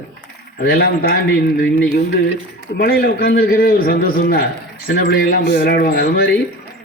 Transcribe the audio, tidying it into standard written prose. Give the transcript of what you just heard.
அதெல்லாம் தாண்டி இன்னைக்கு வந்து மலையில் உட்காந்துருக்கிறதே ஒரு சந்தோஷம்தான். சின்ன பிள்ளைங்கள்லாம் போய் விளையாடுவாங்க. அது மாதிரி.